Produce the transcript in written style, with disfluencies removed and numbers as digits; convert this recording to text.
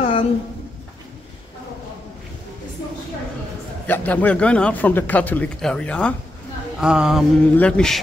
Yeah, then we are going out from the Catholic area. Let me